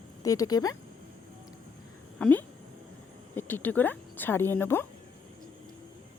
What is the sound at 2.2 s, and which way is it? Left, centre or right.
Speech, centre.